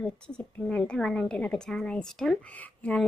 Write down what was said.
వచ్చి చెప్పిందంట, వాళ్ళంటే నాకు చాలా ఇష్టం.